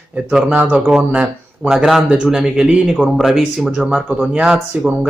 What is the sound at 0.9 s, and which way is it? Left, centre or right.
A man's voice, right.